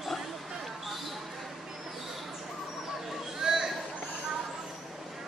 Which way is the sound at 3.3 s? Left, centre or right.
Centre.